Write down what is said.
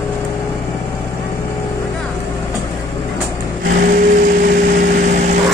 (no speech)